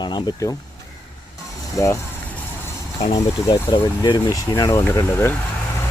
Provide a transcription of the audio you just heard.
കാണാൻ പറ്റും. ഇതാ കാണാൻ പറ്റും. ഇതാ ഇത്ര വലിയൊരു മെഷീനാണ് വന്നിട്ടുള്ളത്.